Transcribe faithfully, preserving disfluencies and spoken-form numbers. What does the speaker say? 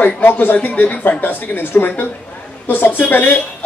Right now, because I think they've been fantastic and instrumental. तो सबसे पहले।